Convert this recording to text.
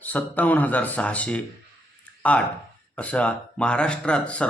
57,608 असा महाराष्ट्रात.